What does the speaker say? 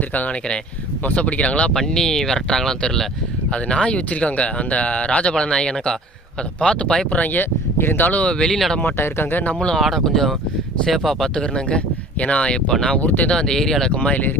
இருக்காங்க நினைக்கிறேன். மொசை பிடிக்கிறாங்களா பண்ணி விரட்டுறாங்களான்னு தெரில. அது நாய் வச்சுருக்காங்க, அந்த ராஜபாளைய நாய் எனக்கா. அதை பார்த்து பயப்படுறாங்க. இருந்தாலும் வெளி நடமாட்டம் இருக்காங்க. நம்மளும் ஆடை கொஞ்சம் சேஃபாக பார்த்துக்கிறனாங்க. ஏன்னா இப்போ நான் ஒருத்தன் தான் அந்த ஏரியாவில் கம்மாயில்.